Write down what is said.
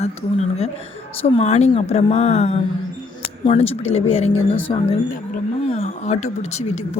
தூங்கினானுங்க. So morning அப்புறமா மொனஞ்சிப்பட்டியில் போய் இறங்கியிருந்தோம். So அங்கேருந்து அப்புறமா ஆட்டோ பிடிச்சி வீட்டுக்கு.